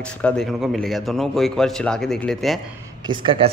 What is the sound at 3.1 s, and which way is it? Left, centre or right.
Speech, right.